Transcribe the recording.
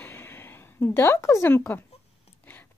Да, kızımka?